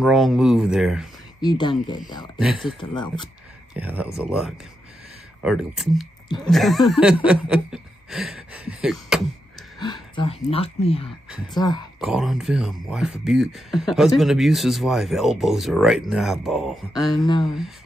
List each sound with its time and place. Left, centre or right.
0.0 s speech: centre
1.4 s speech: centre
2.3 s speech: centre
2.8 s speech: centre
3.7 s speech: centre
6.2 s speech: centre
6.5 s speech: centre
10.1 s speech: centre
12.0 s speech: centre